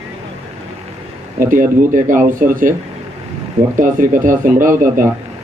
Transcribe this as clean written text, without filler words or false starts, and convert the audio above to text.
અતિ અદ્ભુત એક અવસર છે. વક્તા શ્રી કથા સંભળાવતા હતા.